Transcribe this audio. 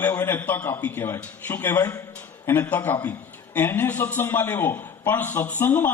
લેવો, એને તક આપી કહેવાય. શું કહેવાય? એને તક આપી, એને સત્સંગમાં લેવો. પણ સત્સંગમાં.